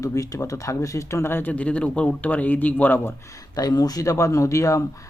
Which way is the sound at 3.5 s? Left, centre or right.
Left.